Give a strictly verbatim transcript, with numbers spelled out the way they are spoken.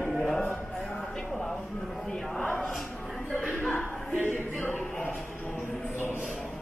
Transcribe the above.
찍고 나오시면 되세요.